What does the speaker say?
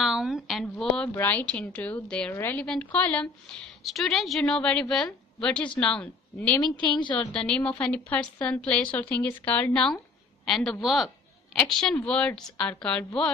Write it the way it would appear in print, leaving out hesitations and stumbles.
Noun and verb right into their relevant column. Students, you know very well what is noun. Naming things or the name of any person, place or thing is called noun. And the verb, action words are called verb.